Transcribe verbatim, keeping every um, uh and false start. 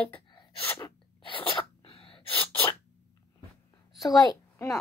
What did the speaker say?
So like, no.